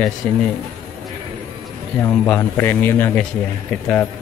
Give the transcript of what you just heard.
Guys, ini yang bahan premiumnya guys ya. Kita